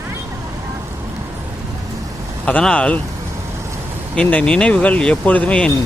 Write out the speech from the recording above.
அதனால் இந்த நினைவுகள் எப்பொழுதுமே என்